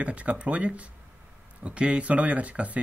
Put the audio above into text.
Katika project. Okay, so ndakuja katika.